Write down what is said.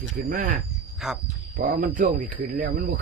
สิขึ้นมา ครับ พอมันช่วงที่ขึ้นแล้วมันบ่